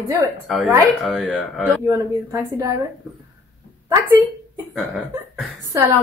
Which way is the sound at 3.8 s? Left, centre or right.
Centre.